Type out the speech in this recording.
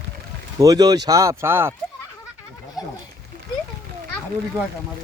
ওই যে ওই সাপ সাপ।